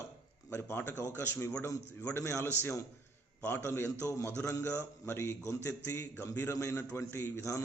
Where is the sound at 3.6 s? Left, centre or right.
Left.